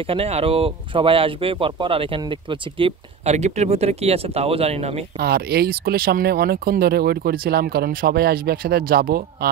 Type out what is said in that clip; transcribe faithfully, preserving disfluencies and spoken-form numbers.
এখানে আরো সবাই আসবে পরপর। আর এখানে দেখতে পাচ্ছি গিফট, আর গিফটের ভিতরে কি আছে তাও জানি না আমি। আর এই স্কুলের সামনে অনেকক্ষণ ধরে ওয়েট করেছিলাম, কারণ সবাই আসবে একসাথে যাব।